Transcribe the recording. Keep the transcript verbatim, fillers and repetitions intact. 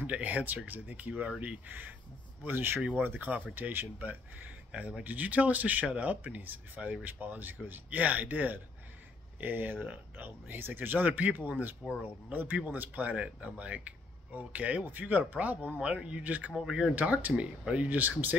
To answer, because I think he already wasn't sure he wanted the confrontation. But and I'm like, did you tell us to shut up? And he finally responds. He goes, yeah, I did. And um, he's like, there's other people in this world and other people on this planet. And I'm like, okay, well, if you got a problem, why don't you just come over here and talk to me? Why don't you just come say